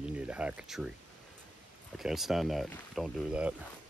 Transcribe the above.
You need to hack a tree. I can't stand that. Don't do that.